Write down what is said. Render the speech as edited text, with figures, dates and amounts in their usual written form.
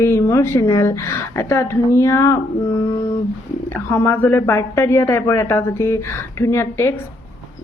Emotional, এটা ধুনীয়া সমাজলৈ বাৰ্তা দিয়া টাইপৰ এটা যদি ধুনীয়া টেক্সট।